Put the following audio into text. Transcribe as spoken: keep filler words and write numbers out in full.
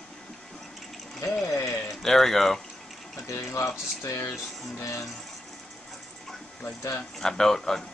Yeah. There we go. Okay, you can go up the stairs and then like that. I built a